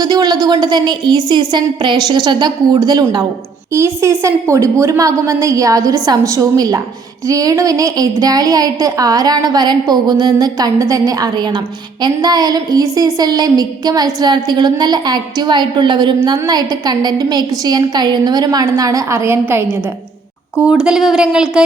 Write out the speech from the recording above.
ഉള്ളതുകൊണ്ട് തന്നെ ഈ സീസൺ പ്രേക്ഷക ശ്രദ്ധ കൂടുതലുണ്ടാവും. ഈ സീസൺ പൊടിപൂരമാകുമെന്ന് യാതൊരു സംശയവുമില്ല. രേണുവിന് എതിരാളിയായിട്ട് ആരാണ് വരാൻ പോകുന്നതെന്ന് കണ്ടു തന്നെ അറിയണം. എന്തായാലും ഈ സീസണിലെ മിക്ക മത്സരാർത്ഥികളും നല്ല ആക്റ്റീവായിട്ടുള്ളവരും നന്നായിട്ട് കണ്ടന്റ് മേക്ക് ചെയ്യാൻ കഴിയുന്നവരുമാണെന്നാണ് അറിയാൻ കഴിഞ്ഞത്. കൂടുതൽ വിവരങ്ങൾക്ക്.